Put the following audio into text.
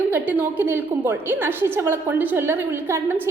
കെട്ടി നോക്കി നിൽക്കുമ്പോൾ ഈ നശിച്ചവളെ കൊണ്ട് ജ്വല്ലറി ഉദ്ഘാടനം.